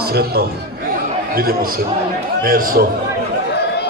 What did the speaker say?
Sretno, vidimo se, Merso.